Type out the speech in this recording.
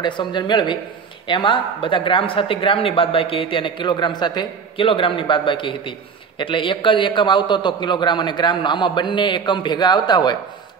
સમજણ મેળવી એમાં બધા ગ્રામ સાથે ગ્રામની બાદબાકી હતી અને કિલોગ્રામ સાથે કિલોગ્રામની બાદબાકી હતી, એટલે એક જ એકમ આવતો હતો કિલોગ્રામ અને ગ્રામનો. આમાં બંને એકમ ભેગા આવતા હોય.